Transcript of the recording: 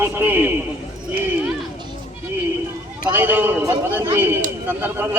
చెప్పి ఈ 15 వర్ధంతి సందర్భంగా.